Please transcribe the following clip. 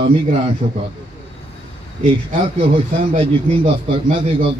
A migránsokat. És el kell, hogy szenvedjük mindazt a mezőgazdasági.